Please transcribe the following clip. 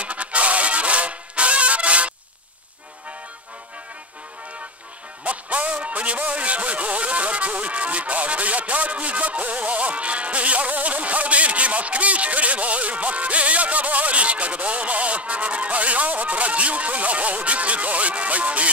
Москва, понимаешь, мой город родной, не каждый опять не знакома. Я родом с Ордынки, москвич коренной, в Москве я товарищ как дома. А я вот родился на Волге седой, бойцы.